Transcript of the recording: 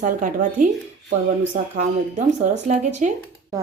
સાલ કાઢવાથી પરવળનું શાક ખાવામાં એકદમ સરસ લાગે છે.